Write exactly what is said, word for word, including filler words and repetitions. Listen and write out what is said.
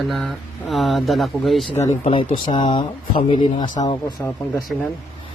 Na ah, dala ko guys, galing pala ito sa family ng asawa ko sa Pangasinan.